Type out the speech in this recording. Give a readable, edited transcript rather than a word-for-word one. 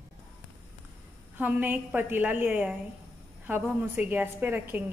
हमने एक पतीला लिया है, अब हम उसे गैस पे रखेंगे।